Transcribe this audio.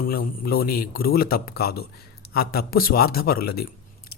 గురువుల తప్పు కాదు. ఆ తప్పు స్వార్థపరులది.